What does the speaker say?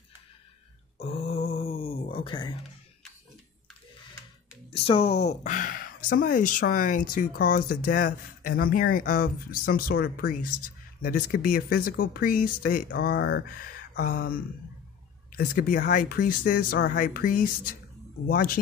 Oh, okay. So somebody is trying to cause the death, and I'm hearing of some sort of priest. Now, this could be a physical priest. They are, this could be a high priestess or a high priest watching.